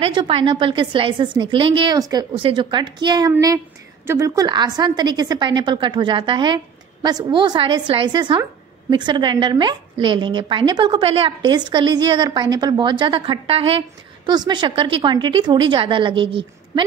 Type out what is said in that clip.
जो पाइनएप्पल के स्लाइसेस निकलेंगे उसे जो कट किया है हमने, जो बिल्कुल आसान तरीके से पाइनएप्पल कट हो जाता है, बस वो सारे स्लाइसेस हम मिक्सर ग्राइंडर में ले लेंगे। पाइनएप्पल को पहले आप टेस्ट कर लीजिए, अगर पाइनएप्पल बहुत ज़्यादा खट्टा है तो उसमें शक्कर की क्वांटिटी थोड़ी ज़्यादा लगेगी। मैंने